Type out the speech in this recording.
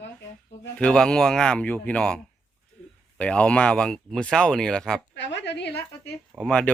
ถือว่างัวงามอยู่พี่น้อง ไปเอามาวังมื้อเช้านี่แหละครับ แต่ว่าเดี๋ยวนี้ละเอาติ เอามาเดี๋ยว